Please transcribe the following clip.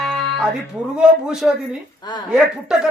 అది పురుగో భూషో తిని ఏ పుట్ట.